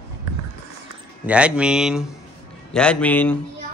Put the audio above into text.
Jasmine, Jasmine.